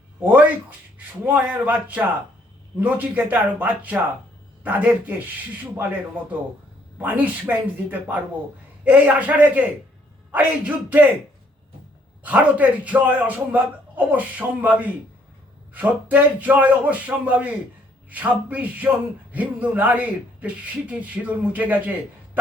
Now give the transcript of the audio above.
ওই সময়ের বাচ্চা, নচিকেতার বাচ্চা, তাদেরকে শিশুপালের মতো পানিশমেন্ট দিতে পারবো, এই আশা রেখে। আর এই যুদ্ধে ভারতের জয় অসম্ভব, অবশ্যম্ভাবী, সত্যের জয় অবশ্যম্ভাবী। 26 জন হিন্দু নারীর যে স্মৃতির সিঁদুর মুছে গেছে।